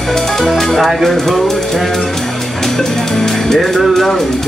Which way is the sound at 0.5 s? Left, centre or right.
Centre.